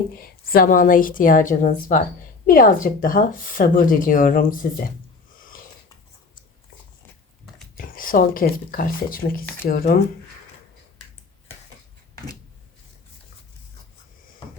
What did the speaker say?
Zamana ihtiyacınız var. Birazcık daha sabır diliyorum size. Son kez bir kart seçmek istiyorum.